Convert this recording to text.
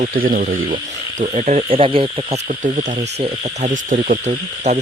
উত্তেজনা উঠে দিব। তো এর আগে একটা কাজ করতে হইব, তার হচ্ছে একটা তাবিজ তৈরি করতে হইব। তাবিজ।